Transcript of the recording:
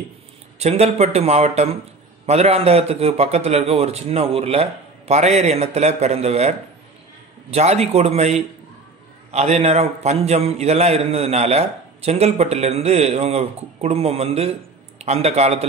செங்கல்பட்டு மாவட்டம் மதுராந்தகத்துக்கு பக்கத்தில் இருக்க ஒரு சின்ன ஊரில் பறையர் இனத்தில் பிறந்தவர். ஜாதி கொடுமை, அதே நேரம் பஞ்சம் இதெல்லாம் இருந்ததுனால செங்கல்பட்டுலேருந்து இவங்க குடும்பம் வந்து அந்த காலத்தில்.